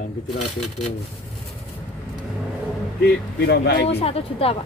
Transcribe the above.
700 itu. Iki piro, Mbak, iki? Itu 1 juta, Pak.